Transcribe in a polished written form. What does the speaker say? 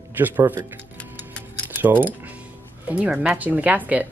Just perfect. So. And you are matching the gasket.